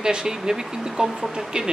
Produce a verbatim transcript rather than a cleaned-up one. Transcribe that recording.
সেই ভেবে কিন্তু কমফোর্টার কেনে।